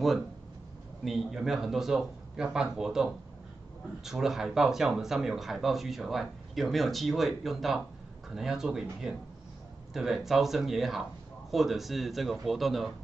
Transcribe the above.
问你有没有很多时候要办活动，除了海报，像我们上面有个海报需求外，有没有机会用到可能要做个影片，对不对？招生也好，或者是这个活动的。